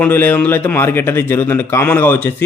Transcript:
11,500 అయితే మార్కెట్ అయితే జరుగుతుంది కామన్గా వచ్చేసి.